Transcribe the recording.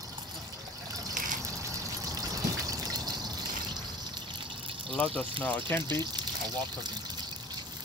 I love the smell. I can't beat a wok cooking.